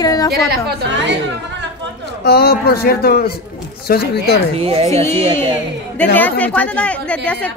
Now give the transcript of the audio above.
La foto. Oh, por cierto, son suscriptores. Sí, ella sí. ¿Desde hace cuándo?